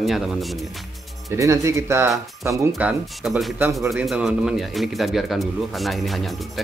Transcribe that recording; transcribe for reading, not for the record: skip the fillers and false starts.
Teman-teman ya. Jadi nanti kita sambungkan kabel hitam seperti ini teman-teman ya. Ini kita biarkan dulu karena ini hanya untuk tes.